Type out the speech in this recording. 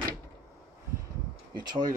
Your toilet.